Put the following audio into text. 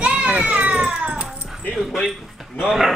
He was waiting. No.